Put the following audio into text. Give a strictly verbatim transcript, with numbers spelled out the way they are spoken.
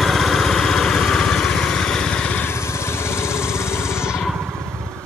(no speech)